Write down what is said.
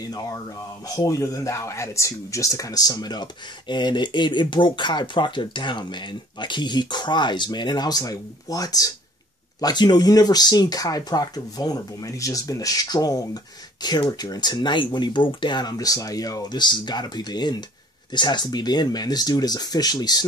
In our holier-than-thou attitude, just to kind of sum it up. And it broke Kai Proctor down, man. Like, he cries, man. And I was like, what? Like, you know, you never seen Kai Proctor vulnerable, man. He's just been a strong character. And tonight, when he broke down, I'm just like, yo, this has got to be the end. This has to be the end, man. This dude is officially